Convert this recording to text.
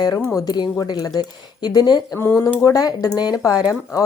മുതിരയും കൂടെ ഉള്ളത്. ഇതിന് മൂന്നും കൂടെ ഇടുന്നതിന് പകരം